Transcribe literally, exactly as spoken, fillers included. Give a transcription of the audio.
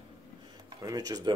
Let me just